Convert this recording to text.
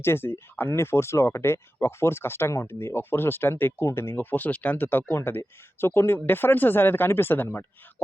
చేసి అన్ని ఫోర్స్లో ఒకటే, ఒక ఫోర్స్ కష్టంగా ఉంటుంది, ఒక ఫోర్స్లో స్ట్రెంత్ ఎక్కువ ఉంటుంది, ఇంకో ఫోర్స్లో స్ట్రెంత్ తక్కువ ఉంటుంది. సో కొన్ని డిఫరెన్సెస్ అనేది కనిపిస్తుంది అనమాట.